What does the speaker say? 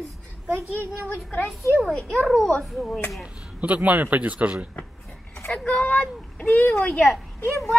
Какие-нибудь красивые и розовые. Ну так маме пойди скажи. Так говорила я. И.